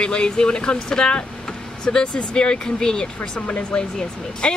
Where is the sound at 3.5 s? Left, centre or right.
Left.